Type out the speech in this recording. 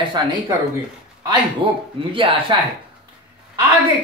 ऐसा नहीं करोगे, I hope, मुझे आशा है। आगे।